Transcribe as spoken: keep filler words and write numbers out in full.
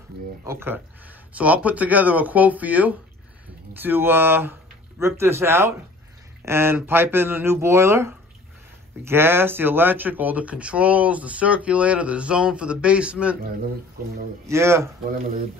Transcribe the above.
Yeah. Okay. So I'll put together a quote for you to uh, rip this out and pipe in a new boiler. The gas, the electric, all the controls, the circulator, the zone for the basement. All right, let me come. Let me, Yeah. Let me.